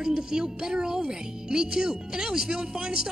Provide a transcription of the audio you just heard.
To feel better already. Me too. And I was feeling fine to start.